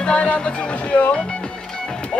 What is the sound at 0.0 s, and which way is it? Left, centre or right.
Speech, left.